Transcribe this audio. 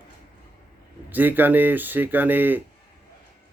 যেখানে সেখানে।